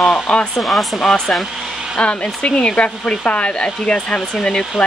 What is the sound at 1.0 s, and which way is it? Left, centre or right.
Speech, centre.